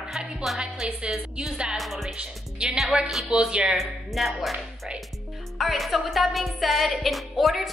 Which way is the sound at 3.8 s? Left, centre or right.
Centre.